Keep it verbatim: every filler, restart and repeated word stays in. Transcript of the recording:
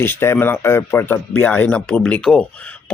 Sistema ng airport at biyahe ng publiko.